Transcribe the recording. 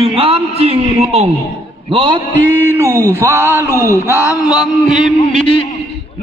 Ngam ching long, no ti nu fa lu ngam wang him mi.